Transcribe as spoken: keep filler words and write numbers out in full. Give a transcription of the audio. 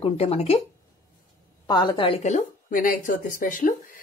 ఉంటే మనకి పాల తాళికలు వినాయక చవితి స్పెషల్.